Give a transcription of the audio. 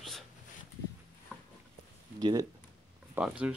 Get it? Boxers?